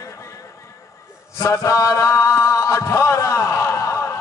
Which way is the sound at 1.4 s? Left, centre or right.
Left.